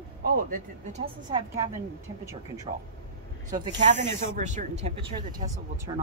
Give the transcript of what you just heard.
Oh, the Teslas have cabin temperature control. So if the cabin is over a certain temperature, the Tesla will turn